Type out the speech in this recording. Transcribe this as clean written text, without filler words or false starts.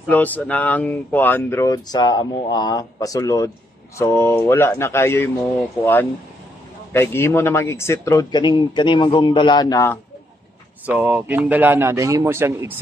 Close na ang kuan road sa amoa pasulod. So wala na kayo mo kuan kay gihimo namang exit road kaning manggong dalana. So kining dalana dahimo siyang exit.